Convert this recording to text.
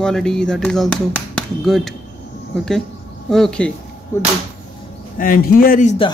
Quality, that is also good. Okay, good. And here is the